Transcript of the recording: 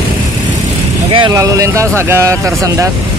Oke, lalu lintas agak tersendat.